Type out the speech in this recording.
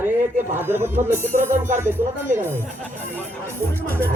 अरे, ते भाद्रपद मधलं कुत्र दम काढते, तुला दम निघाला नाही. तुम्हीच म्हणताय.